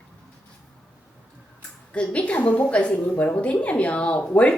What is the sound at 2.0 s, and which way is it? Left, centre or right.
A woman's voice, centre.